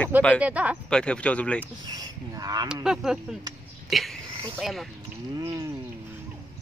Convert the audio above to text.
បើ ទៀតតើ បើធ្វើបញ្ចូលសំឡេង ញ៉ាំ ផ្អែម។